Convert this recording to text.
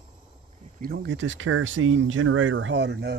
If you don't get this kerosene generator hot enough,